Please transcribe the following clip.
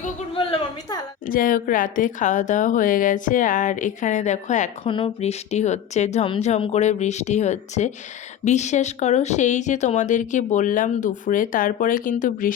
কখন বললাম আমি থালা। যাই হোক, রাতে খাওয়া দাওয়া হয়ে গেছে। আর এখানে দেখো এখনও বৃষ্টি হচ্ছে, ঝমঝম করে বৃষ্টি হচ্ছে। বিশ্বাস করো, সেই যে তোমাদেরকে বললাম দুপুরে, তারপরে কিন্তু বৃষ্টি।